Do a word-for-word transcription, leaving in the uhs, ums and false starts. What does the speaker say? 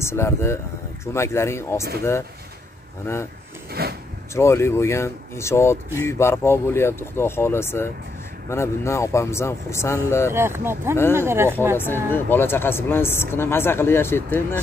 Sizlarni ko'maklaring ostida mana chiroyli bo'lgan inshoot, uy barpo bo'lyapti, xudo xolasa. Mana bundan opamiz ham xursandlar. Rahmat, hammaga rahmat. Xudo xolasa endi bola chaqasi bilan issiqqina maza qilib yashaydi endi.